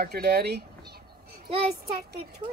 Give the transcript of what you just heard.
Dr. Daddy? No, it's Dr.